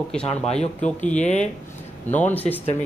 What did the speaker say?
किसान भाइयों, क्योंकि ये नॉन सिस्टमिक।